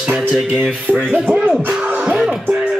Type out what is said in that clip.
Snatch getting freaky. Let's go.